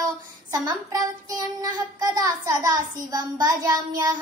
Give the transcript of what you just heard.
समं प्रवर्तयन्नः कदा सदा शिवं भजाम्यहम्.